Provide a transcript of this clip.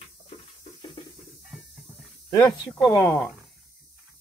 Esse ficou bom.